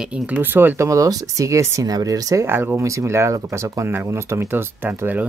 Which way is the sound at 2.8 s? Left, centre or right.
Right.